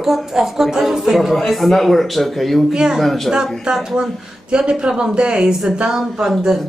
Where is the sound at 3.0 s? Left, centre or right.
Centre.